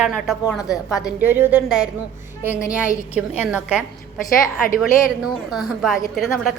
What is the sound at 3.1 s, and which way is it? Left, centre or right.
Speech, left.